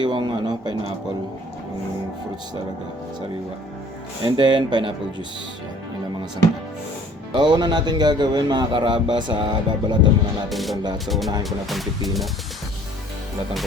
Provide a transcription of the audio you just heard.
Sariwang pineapple, yung fruits talaga, sariwa. And then pineapple juice. Yan, yun ang mga sangkap. So, una natin gagawin, mga karabas, babalatan muna natin itong lahat. So unahin ko na itong pipino. Balatan ko.